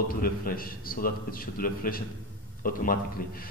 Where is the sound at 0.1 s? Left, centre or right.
Left.